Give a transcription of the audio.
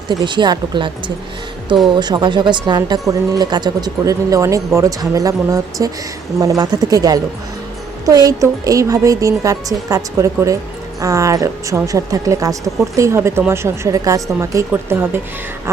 বেশি আটক লাগছে। তো সকাল সকাল স্নানটা করে নিলে, কাচাকুচি করে নিলে অনেক বড় ঝামেলা মনে হচ্ছে মানে মাথা থেকে গেল। তো এই তো এইভাবেই দিন কাটছে কাজ করে করে। আর সংসার থাকলে কাজ তো করতেই হবে, তোমার সংসারের কাজ তোমাকেই করতে হবে।